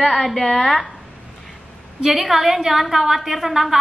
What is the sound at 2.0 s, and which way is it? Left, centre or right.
A woman's voice, centre.